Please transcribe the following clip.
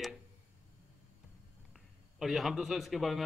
है। और यहाँ दोस्तों इसके बारे में।